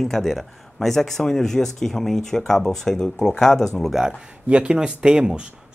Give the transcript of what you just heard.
Brincadeira. Mas é que são energias que realmente acabam sendo colocadas no lugar. E aqui nós temos.